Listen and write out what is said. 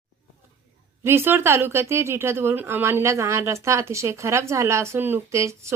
रिसोड तालुक्यातील रिठदवरून अमानीला जाणारा रस्ता अतिशय खराब झाला असून नुकतेच.